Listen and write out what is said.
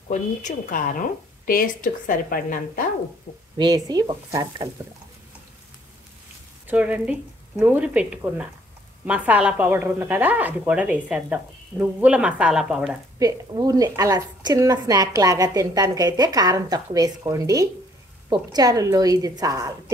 కొంచెం కారం, టేస్ట్కి సరిపడినంత ఉప్పు వేసి ఒకసారి కలుపుదాం. చూడండి, నూరి పెట్టుకున్న మసాలా పౌడర్ ఉంది కదా, అది కూడా వేసేద్దాం. నువ్వుల మసాలా పౌడర్. ఊరిని అలా చిన్న స్నాక్ లాగా తినటానికైతే కారం తక్కువ వేసుకోండి. పప్పుచారుల్లో ఇది చాలా.